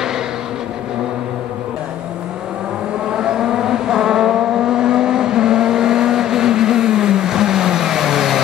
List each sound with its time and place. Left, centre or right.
3.1 s vehicle: centre